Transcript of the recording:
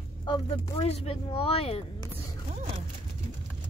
Of the Brisbane Lions. Oh.